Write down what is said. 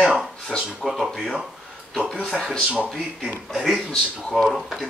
Νέο θεσμικό τοπίο, το οποίο θα χρησιμοποιεί την ρύθμιση του χώρου, την